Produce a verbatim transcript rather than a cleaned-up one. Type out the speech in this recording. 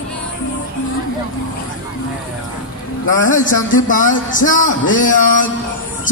来，现场金牌，请献。